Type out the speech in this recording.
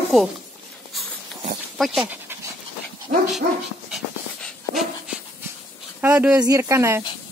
Pojďte. Hele, do jezírka ne.